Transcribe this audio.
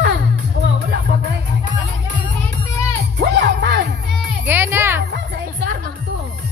Oh, wala pa guys. Wala man. Gena. Sa HR man to.